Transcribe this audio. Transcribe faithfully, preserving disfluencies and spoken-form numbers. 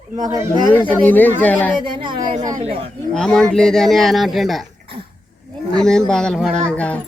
మేమేం చేయాలి? అమౌంట్ లేదని ఆయన అంటుండ. మేమేం బాధలు పడాలి ఇంకా?